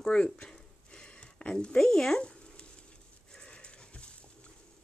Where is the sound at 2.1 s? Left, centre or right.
Left.